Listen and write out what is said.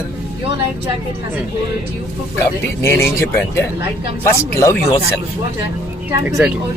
Your life jacket has an oral tube for further కాబట్టి నేనేం చెప్పా అంటే, The light comes on when first love yourself. Water, tampering or